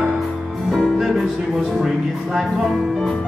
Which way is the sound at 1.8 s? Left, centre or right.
Centre.